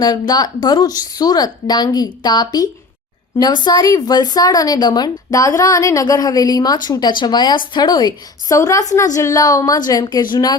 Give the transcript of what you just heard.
નર્મદા, ભરૂચ, સુરત, ડાંગી, તાપી, નવસારી, વલસાડ અને દમણ, દાદરા અને નગર હવેલીમાં છૂટાછવાયા સ્થળોએ, સૌરાષ્ટ્રના જિલ્લાઓમાં જેમ કે જૂનાગઢ.